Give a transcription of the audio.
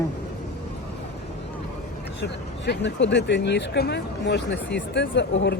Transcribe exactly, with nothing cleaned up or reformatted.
Щоб, щоб не ходити ніжками, можна сісти за огорнути.